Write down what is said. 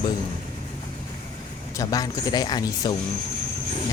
บึง ชาวบ้านก็จะได้อานิสงส์